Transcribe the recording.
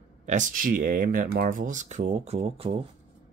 SGA Marvels. Cool, cool, cool.